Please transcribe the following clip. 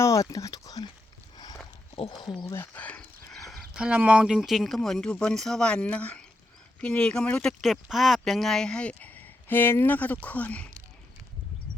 อดนะคะทุกคน โอ้โหแบบ ถ้าเรามองจริง ๆ ก็เหมือนอยู่บนสวรรค์นะคะ พี่นีก็ไม่รู้จะเก็บภาพยังไงให้เห็นนะคะทุกคน